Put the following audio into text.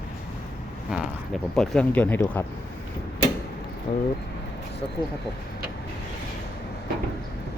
เดี๋ยวผมเปิดเครื่องยนต์ให้ดูครับ ปึ๊บสักครู่ครับผม